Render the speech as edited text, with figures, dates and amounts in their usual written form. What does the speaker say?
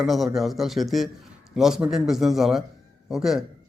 करण्यासारखं आहे. आजकाल शेती loss making business झाला आहे. ओके.